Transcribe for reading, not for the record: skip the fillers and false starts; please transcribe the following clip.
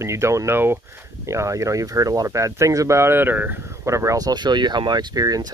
And you don't know, you've heard a lot of bad things about it or whatever else. I'll show you how my experience